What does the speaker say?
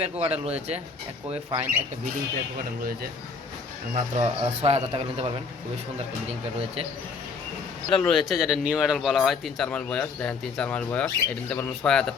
Pair cockatiel রয়েছে, এক খুবই ফাইন একটা breeding pair cockatiel রয়েছে, মাত্র 6000 টাকা নিতে পারবেন। খুবই সুন্দর একটা ব্রিডিং পেয়ার রয়েছে। রয়েছে যেটা নিউ অ্যাডাল বলা হয়, 3-4 মাস বয়স। দেখেন 3-4 মাস বয়স, এটা নিতে পারবেন 6000।